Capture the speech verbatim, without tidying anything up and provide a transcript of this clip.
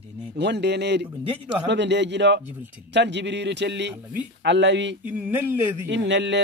Wonde needi. Ɗo ɓe ndeeƴi ɗo. Ɗo ɓe ndeeƴi ɗo. Jibril telli. Tan Jibrilu telli. Allah wi. Allah wi. Innalladhina. Innelle.